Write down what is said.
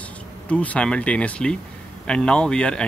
Two simultaneously, and now we are